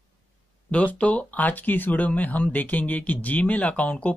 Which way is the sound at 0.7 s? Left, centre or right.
Centre.